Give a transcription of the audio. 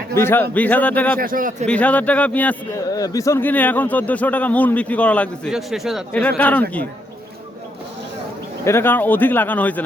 20,000 টাকা, 20,000 টাকা পেঁয়াজ বিছন কিনে এখন 1400 টাকা মন বিক্রি করা লাগতেছে। এটার কারণ কি? এটার কারণ অধিক লাগানো হয়েছে।